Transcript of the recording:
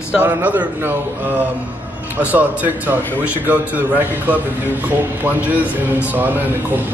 On another note, I saw a TikTok that we should go to the racket club and do cold plunges and then sauna and then cold